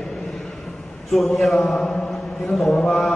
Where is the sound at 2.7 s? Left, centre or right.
Left.